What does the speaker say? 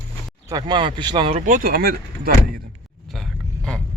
Так, мама пішла на роботу, а ми далі їдемо. Так, о.